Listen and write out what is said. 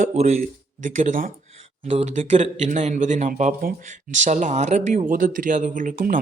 ஒரு திக்ர் தான். அந்த ஒரு திக்ர் என்ன என்பதை நாம் பார்ப்போம். இன்ஷா அல்லாஹ் அரபி ஓத தெரியாதவர்களுக்கும் நாம்.